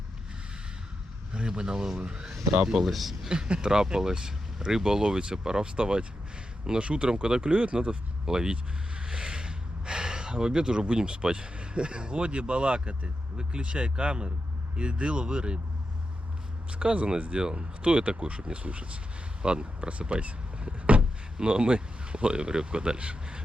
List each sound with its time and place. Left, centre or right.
1.5 s speech: right
2.9 s speech: centre
3.2 s speech: right
5.7 s speech: right
8.3 s speech: right
16.8 s speech: right
19.9 s door: right
21.3 s speech: right